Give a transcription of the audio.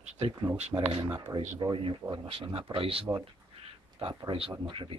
Striktno usmerene na proizvodnju, odnosno na proizvod. Ta proizvod može biti.